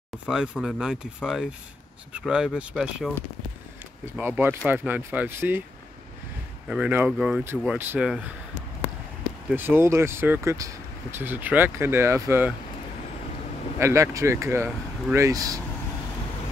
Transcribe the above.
595 subscriber special. This is my Abarth 595C, and we're now going towards the Zolder circuit, which is a track, and they have a electric race.